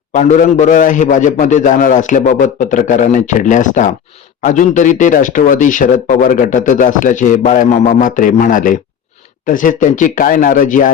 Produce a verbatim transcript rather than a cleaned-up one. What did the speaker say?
पांडुरंग बरोरा हे भाजपमध्ये जाणार असल्याबाबत पत्रकारांनी छेडले असता अजून तरी ते राष्ट्रवादी शरद पवार गटातच असल्याचे बाळ्यामामा म्हात्रे म्हणाले. तसेच त्यांची काय नाराजी आहे?